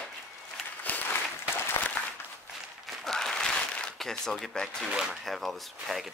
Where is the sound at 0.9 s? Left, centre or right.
Left.